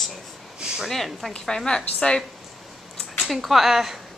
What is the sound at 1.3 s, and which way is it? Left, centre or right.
Speech, centre.